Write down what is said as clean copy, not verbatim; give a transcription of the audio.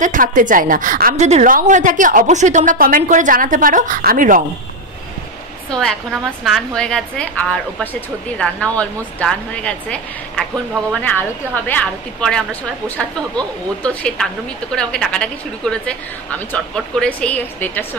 থাকতে চায় না। আমি যদি রং হয়ে থাকি অবশ্যই তোমরা কমেন্ট করে জানাতে পারো আমি রং। সো এখন আমার স্নান হয়ে গেছে, আর ওপাশে ছদ্দির রান্নাও অলমোস্ট ডান হয়ে গেছে। এখন ভগবানের আরতি হবে, আরতির পরে আমরা সবাই প্রসাদ পাবো। ও তো সে তাণ্ডব নৃত্য করে আমাকে ডাকাডাকি শুরু করেছে, আমি চটপট করে সেই 1:30টার সময়।